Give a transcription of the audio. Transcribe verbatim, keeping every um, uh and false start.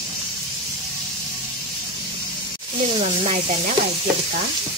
ഇനി ഇത് നന്നായിട്ട് തന്നെ വഴറ്റിയെടുക്കാം.